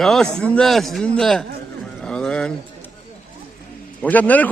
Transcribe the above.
Ya sizin de, sizin de. Alın. Hocam nereye?